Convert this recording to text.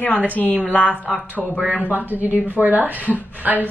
Came on the team last October, and what did you do before that? I was